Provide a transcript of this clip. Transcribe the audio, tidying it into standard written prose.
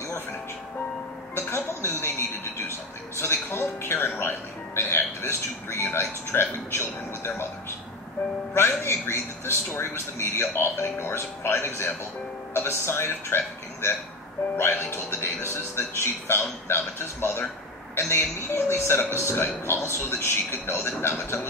The orphanage. The couple knew they needed to do something, so they called Karen Riley, an activist who reunites trafficked children with their mothers. Riley agreed that this story was the media often ignores a prime example of a side of trafficking that Riley told the Davises that she'd found Namita's mother, and they immediately set up a Skype call so that she could know that Namita was